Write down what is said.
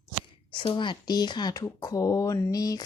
สวัสดีค่ะทุกคนนี่